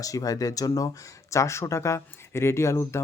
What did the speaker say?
চাষি ভাইদের জন্য 400 টাকা রেডি আলুর দাম।